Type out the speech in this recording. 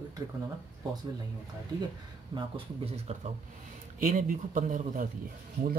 Trick बनाना possible नहीं होता है, ठीक है। मैं आपको उसको बेसिस करता हूँ। ए ने बी को 15,000 उधार दिए, मूलधन।